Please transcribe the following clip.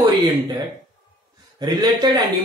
Oriented, related and.